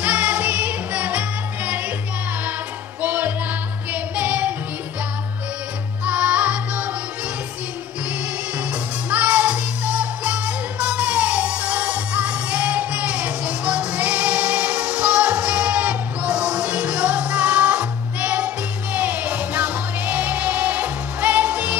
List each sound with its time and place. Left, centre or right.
0.0 s music: centre
3.0 s music: right
6.0 s music: centre
9.1 s music: centre